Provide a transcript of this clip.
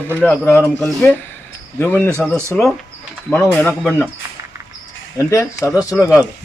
అగ్రహారం కలిపి రెవెన్యూ సదస్సులో మనం వెనకబడినాం. అంటే సదస్సులో కాదు.